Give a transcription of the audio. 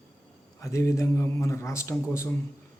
అదేవిధంగా మన రాష్ట్రం కోసం.